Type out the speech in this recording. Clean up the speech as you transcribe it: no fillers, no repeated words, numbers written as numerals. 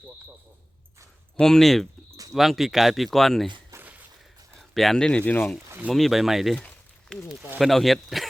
ห่มนี่วางปีกายปีก้อนนี่ แปลนเด้นี่พี่น้องบ่มีใบไม้เด้ เพิ่นเอาเห็ด